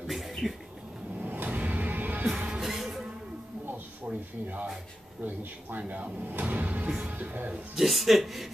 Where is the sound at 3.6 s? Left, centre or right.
Right.